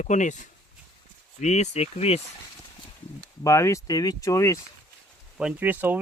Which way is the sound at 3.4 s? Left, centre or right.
Left.